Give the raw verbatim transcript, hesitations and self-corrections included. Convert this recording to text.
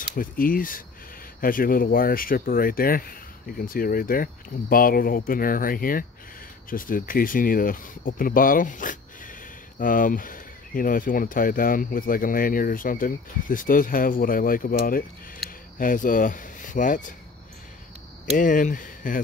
With ease. Has your little wire stripper right there. You can see it right there. Bottle opener right here, just in case you need to open a bottle. Um, you know, if you want to tie it down with like a lanyard or something. This does have what I like about it. Has a flat and it has